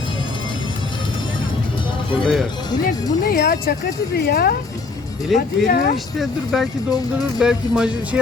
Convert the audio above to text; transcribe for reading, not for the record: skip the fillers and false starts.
Burada yok. Bu ne ya? Çaka gibi ya. Hadi Dilek veriyor ya. işte. Dur belki doldurur, belki şey.